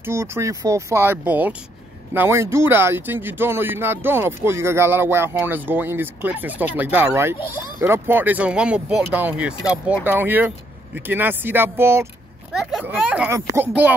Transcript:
2, 3, 4, 5 bolts. Now when you do that, you think you don't know, you're not done. Of course, you got a lot of wire harness going in these clips and stuff like that, right? The other part is on one more bolt down here. See that bolt down here? You cannot see that bolt. Look at this. Go.